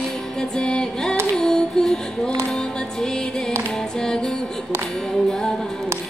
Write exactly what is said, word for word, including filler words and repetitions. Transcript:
風が吹くこの街ではしゃぐ僕らはまる。